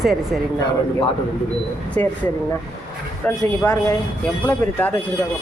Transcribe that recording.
சரி சரிங்கண்ணா. ரெண்டு பாட்டு ரெண்டு பேர். சரி சரிங்கண்ணா. ஃப்ரெண்ட்ஸ், இங்கே பாருங்கள், எவ்வளோ பெரிய தார் வச்சுருக்காங்க.